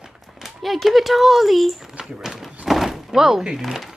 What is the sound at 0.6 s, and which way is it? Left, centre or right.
Speech, centre.